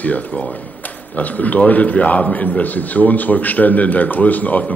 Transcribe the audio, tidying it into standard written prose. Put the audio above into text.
Worden. Das bedeutet, wir haben Investitionsrückstände in der Größenordnung.